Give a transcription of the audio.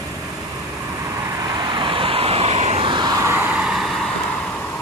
(no speech)